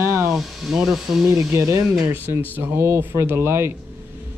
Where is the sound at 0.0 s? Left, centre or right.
Right.